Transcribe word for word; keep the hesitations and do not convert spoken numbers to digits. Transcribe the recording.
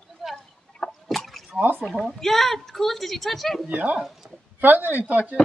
Awesome, huh? Yeah, cool. Did you touch it? Yeah. Fran didn't touch it.